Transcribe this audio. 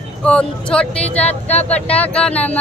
और छोटी जात का बड़ा गाना।